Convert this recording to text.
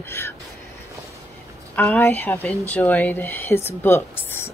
I have enjoyed his books.